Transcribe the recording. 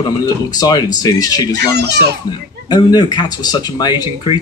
I'm a little excited to see these cheetahs run myself now. Oh no, cats were such amazing creatures.